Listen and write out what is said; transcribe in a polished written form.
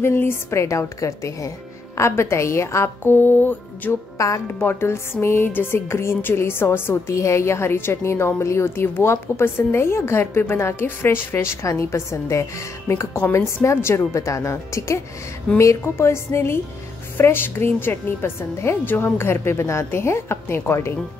Evenly spread out करते हैं। आप बताइए, आपको जो पैक्ड बॉटल्स में जैसे green chilli sauce होती है या हरी चटनी नॉर्मली होती है, वो आपको पसंद है या घर पे बना के फ्रेश फ्रेश खानी पसंद है? मेरे को कमेंट्स में आप ज़रूर बताना, ठीक है। मेरे को personally fresh green चटनी पसंद है जो हम घर पे बनाते हैं अपने अकॉर्डिंग।